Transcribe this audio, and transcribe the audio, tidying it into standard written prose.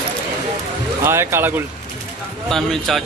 हा आहे काळा गुळ. आता आम्ही चहा.